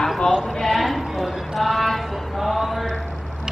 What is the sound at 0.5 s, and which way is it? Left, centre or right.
Clip-clop, centre.